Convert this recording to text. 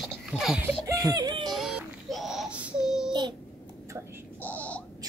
Push.